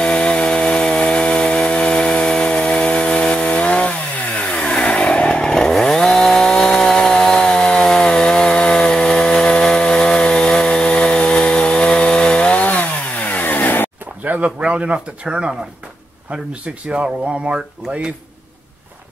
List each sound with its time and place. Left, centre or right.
0.0 s chainsaw: centre; by 13.8 s left
14.2 s speech: right